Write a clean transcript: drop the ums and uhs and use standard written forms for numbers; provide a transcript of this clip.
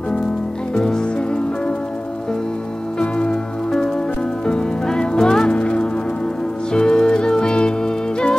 I listen. I walk to the window.